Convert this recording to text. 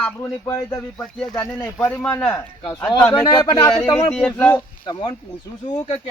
આબરૂ ની પડી તો 20-25 હજારની નહીં પડી મને. અને તમે કશો વાંધો નહીં, પણ આ તો તમને કેરી લીધી એટલે? તમને પૂછું છું કે.